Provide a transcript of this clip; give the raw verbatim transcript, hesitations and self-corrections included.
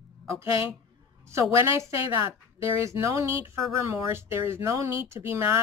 Okay? So when I say that, there is no need for remorse. There is no need to be mad.